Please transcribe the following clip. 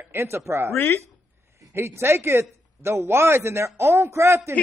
Enterprise. Read. He taketh the wise in their own craftiness.